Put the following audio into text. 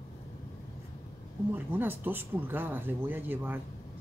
Como algunas 2 pulgadas le voy a llevar.